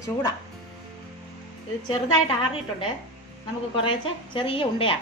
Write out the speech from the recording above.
ചൂടാ. ഇത് ചെറുതായിട്ട് ആറിയിട്ടുണ്ട്. നമുക്ക് കുറേശ്ശെ ചെറിയ ഉണ്ടയാക്കാം.